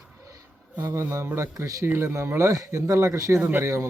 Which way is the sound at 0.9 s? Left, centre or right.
Right.